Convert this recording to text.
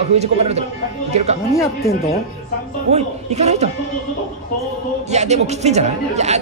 封じ込められてる。いけるか。何やってんの。おい、行かないと。いや、でもきついんじゃない？いや。